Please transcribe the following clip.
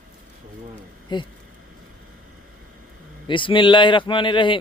বিসমিল্লাহির রহমানির রহিম।